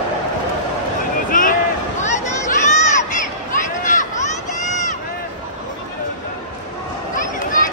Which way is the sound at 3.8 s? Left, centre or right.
Left.